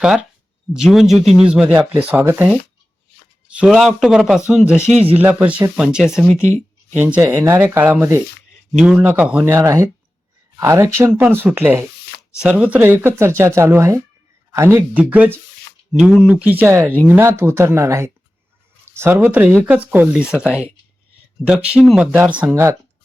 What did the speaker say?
नमस्कार, जीवन ज्योती न्यूजमध्ये आपले स्वागत आहे. 16 ऑक्टोबरपासून जशी जिल्हा परिषद, पंचायत समिती यांच्या येणाऱ्या काळामध्ये निवडणुका होणार आहेत, आरक्षण पण सुटले आहे. सर्वत्र एकच चर्चा चालू आहे. अनेक दिग्गज निवडणुकीच्या रिंगणात उतरणार आहेत. सर्वत्र एकच कौल दिसत आहे. दक्षिण मतदारसंघात.